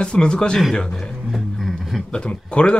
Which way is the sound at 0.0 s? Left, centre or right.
Centre.